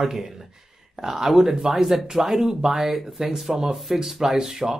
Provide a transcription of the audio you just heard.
I would advise that try to buy things from a fixed price shop.